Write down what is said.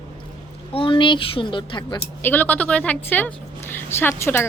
অনেক সুন্দর থাকবে। এগুলো কত করে থাকছে? 700 টাকা।